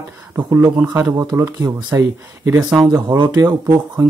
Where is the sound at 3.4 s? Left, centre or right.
Right.